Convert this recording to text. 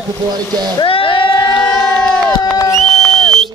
Popularitě.